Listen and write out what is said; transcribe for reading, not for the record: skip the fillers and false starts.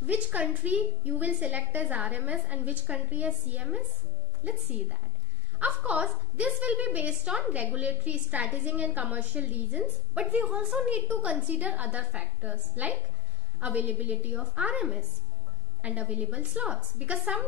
Which country you will select as RMS and which country as CMS? Let's see that. Of course, this will be based on regulatory, strategic and commercial reasons, but we also need to consider other factors like availability of RMS and available slots, because some